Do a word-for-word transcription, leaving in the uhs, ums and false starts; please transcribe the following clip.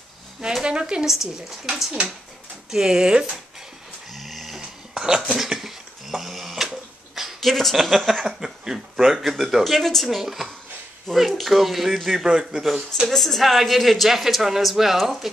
No, they're not going to steal it. Give it to me. Give. Give it to me. You've broken the dog. Give it to me. We Thank you. completely broke the dog. So this is how I get her jacket on as well.